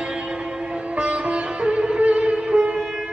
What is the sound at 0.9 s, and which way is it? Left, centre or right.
Sitar, right.